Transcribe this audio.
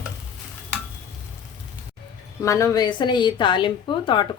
మనం వేసిన ఈ తాలింపు తోటకూర.